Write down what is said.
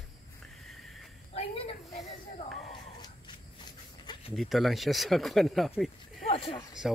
I'm gonna finish it all. Dito lang siya sa kwan namin. Sa